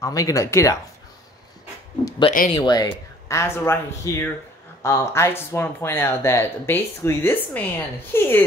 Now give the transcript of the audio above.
I'm making a get out. But anyway, as of right here, I just want to point out that basically this man, he